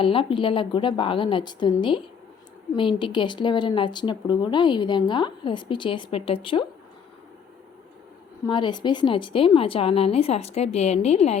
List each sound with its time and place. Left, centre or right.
0.0 s speech: left
8.4 s speech: centre